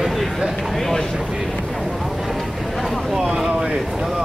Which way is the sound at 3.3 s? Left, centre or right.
Right.